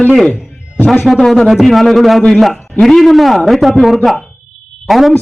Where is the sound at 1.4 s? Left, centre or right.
Centre.